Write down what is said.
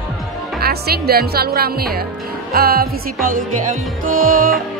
Asik dan selalu rame ya. Fisipol UGM tuh.